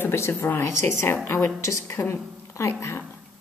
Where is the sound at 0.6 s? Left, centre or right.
Left.